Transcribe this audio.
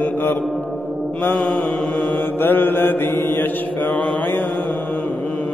الأرض. من ذا الذي يشفع.